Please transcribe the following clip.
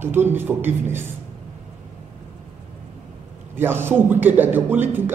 They don't need forgiveness. They are so wicked that they only think.